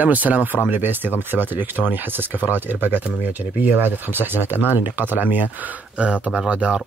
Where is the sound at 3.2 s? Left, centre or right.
Right.